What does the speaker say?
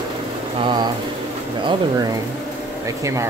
The other room that came out.